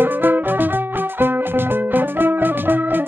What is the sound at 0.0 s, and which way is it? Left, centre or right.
Music, right.